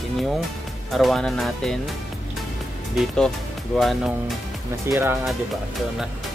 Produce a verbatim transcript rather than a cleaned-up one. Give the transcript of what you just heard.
Yun yung arwana natin dito. Gawa nung nasira nga, diba? So na